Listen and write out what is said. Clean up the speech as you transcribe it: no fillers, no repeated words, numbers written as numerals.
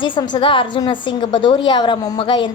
ಸಂಸದ ಅರ್ಜುನ್ ಸಿಂಗ್ ಭದೋರಿಯಾ ಅವರ ಮೊಮ್ಮಗ ಎಂದು.